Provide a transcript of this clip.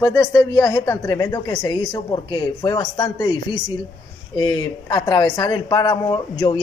Después de este viaje tan tremendo que se hizo, porque fue bastante difícil atravesar el páramo lloviendo.